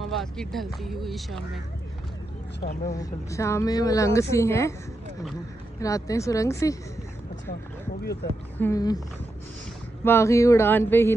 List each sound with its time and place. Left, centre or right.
0.1 s speech: centre
2.6 s speech: left
2.9 s speech: centre
5.8 s speech: centre
8.0 s speech: left
8.5 s speech: centre
10.0 s speech: centre